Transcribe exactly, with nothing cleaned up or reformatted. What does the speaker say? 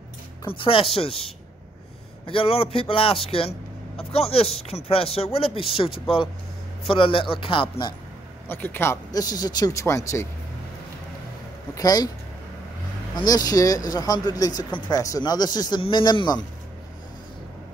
Compressors. I get a lot of people asking, I've got this compressor, will it be suitable for a little cabinet? Like a cabinet. This is a two twenty. Okay? And this here is a hundred litre compressor. Now this is the minimum.